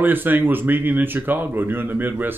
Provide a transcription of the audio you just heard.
Earliest thing was meeting in Chicago during the Midwest.